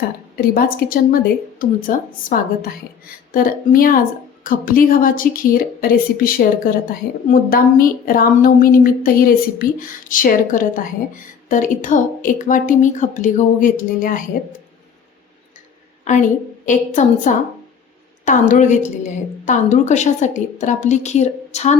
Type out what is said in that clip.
रिबाज किचनमध्ये तुमचं स्वागत आहे. तर मी आज खपली गव्हाची खीर रेसिपी शेअर करत आहे. मुद्दाम मी रामनवमीनिमित्त ही रेसिपी शेअर करत आहे. तर इथं एक वाटी मी खपली गहू घेतलेले आहेत आणि एक चमचा तांदूळ घेतलेले आहेत. तांदूळ कशासाठी? तर आपली खीर छान.